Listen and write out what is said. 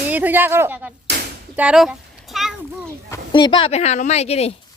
ทุยาก็ลูก จ้าดู นี่ป้าไปหาหน่อไม้กินนี่